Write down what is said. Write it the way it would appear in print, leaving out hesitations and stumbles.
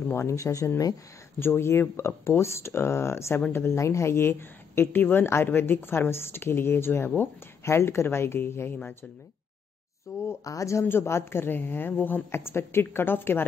Morning session में जो ये पोस्ट 799 है, ये 81 आयुर्वेदिक फार्मासिस्ट के लिए जो है वो हेल्ड करवाई गई है हिमाचल में। तो आज हम जो बात कर रहे हैं वो हम expected cut off के बारे।